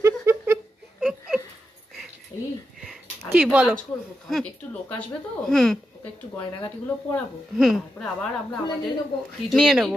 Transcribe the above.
এই কি বলো? কাজ করবো, কালকে একটু লোক আসবে তো, ওকে একটু গয়নাগাটিগুলো পরাবো, তারপরে আবার আমরা আমাদের নিয়ে নেবো।